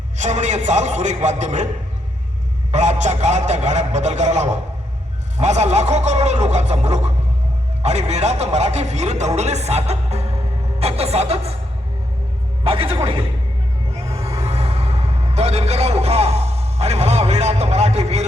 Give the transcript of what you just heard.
श्रवणीय चाल, सुरेख वाद्य मिळ. पण आजच्या काळात त्या गाण्यात बदल करायला हवा. माझा लाखो करोडो लोकांचा मुलूख आणि वेडात मराठी वीर दौडले सात, फक्त सातच, बाकीचे कुठे गेले? तेव्हा दिनकरराव, उठा आणि मला वेडात मराठी वीर.